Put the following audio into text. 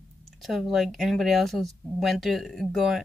So if like anybody else was went through going.